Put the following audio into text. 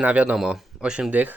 No wiadomo, 8 dych.